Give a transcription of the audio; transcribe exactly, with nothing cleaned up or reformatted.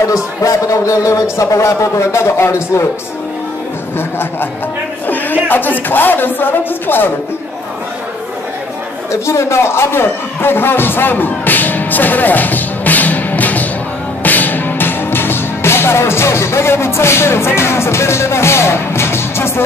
Artists rapping over their lyrics, I'm gonna rap over another artist's lyrics. I'm just clowning, son. I'm just clowning. If you didn't know, I'm your big homie's homie. Check it out. I thought I was joking. They gave me ten minutes. I'm gonna use a minute and a half. Just to